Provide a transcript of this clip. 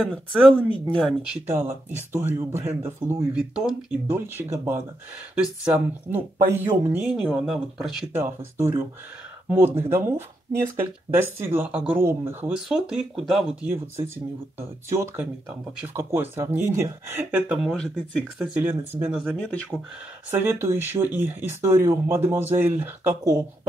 Лена целыми днями читала историю брендов Louis Vuitton и Dolce Gabbana. То есть, ну, по ее мнению, она вот, прочитав историю модных домов несколько, достигла огромных высот, и куда вот ей вот с этими вот тетками, там вообще в какое сравнение это может идти. Кстати, Лена, тебе на заметочку советую еще и историю мадемуазель Коко.